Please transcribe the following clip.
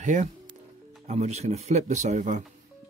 Here, and we're just going to flip this over.